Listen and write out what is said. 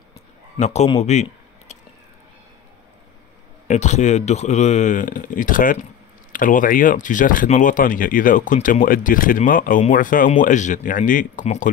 نقوم ب إدخال الوضعية تجاه الخدمة الوطنية، إذا كنت مؤدي الخدمة أو معفى أو مؤجل، يعني كما.